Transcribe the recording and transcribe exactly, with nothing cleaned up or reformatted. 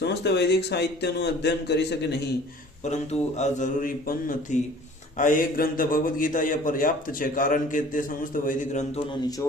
સમસ્ત વૈદિક સાહિત્યનું અધ્યયન કરી શકે નહીં, પરંતુ આ જરૂરી પણ નથી. આ એક ગ્રંથ ભગવદ્ ગીતા એ પર્યાપ્ત છે, કારણ કે તે સમસ્ત વૈદિક ગ્રંથોનો નિચોડ.